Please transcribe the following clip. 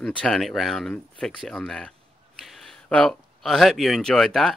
And turn it round and fix it on there. Well, I hope you enjoyed that.